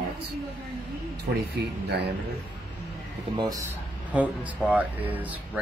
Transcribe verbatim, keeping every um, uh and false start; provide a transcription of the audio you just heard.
twenty feet in diameter. But the most potent spot is right.